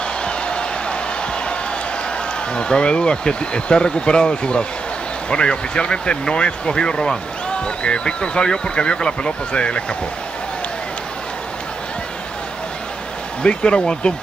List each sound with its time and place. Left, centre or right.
0.2 s a sound: left
2.5 s speech: left
13.4 s speech: left